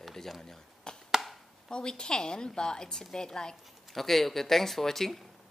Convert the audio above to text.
Udah, jangan, jangan. Well, we can, but it's a bit like Oke, thanks for watching.